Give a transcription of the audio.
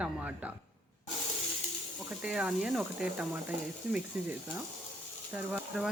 టమాటా, ఒకటే ఆనియన్ ఒకటే టమాటా వేసి మిక్సీ చేసాం. తర్వాత.